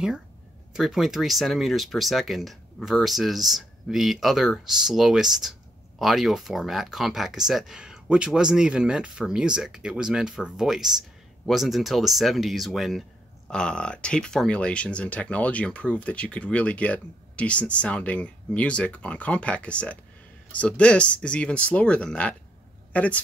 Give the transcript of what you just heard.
Here, 3.3 centimeters per second versus the other slowest audio format, compact cassette, which wasn't even meant for music. It was meant for voice. It wasn't until the 70s when tape formulations and technology improved that you could really get decent sounding music on compact cassette. So this is even slower than that at its